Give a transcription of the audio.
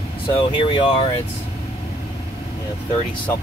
So here we are, it's 30 something.